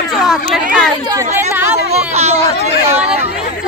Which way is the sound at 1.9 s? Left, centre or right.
Right.